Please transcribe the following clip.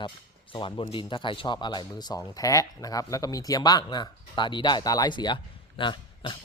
สวรรค์บนดินถ้าใครชอบอะไหล่มือสองแท้นะครับ แล้วก็มีเทียมบ้างนะ ตาดีได้ตาร้ายเสียนะอ่ะ